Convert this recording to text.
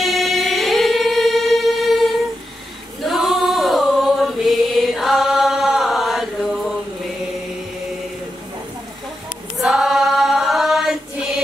Nu min alum e. Zan.